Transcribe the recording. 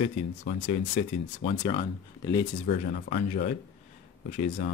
Settings, once you're in settings, once you're on the latest version of Android, which is